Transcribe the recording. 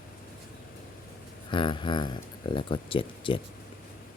55 และก็ 77